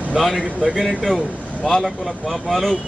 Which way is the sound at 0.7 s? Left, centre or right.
Right.